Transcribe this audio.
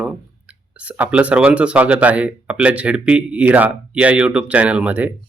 आपलं सर्वांचं स्वागत आहे आपल्या झेडपी इरा या यूट्यूब चॅनलमध्ये.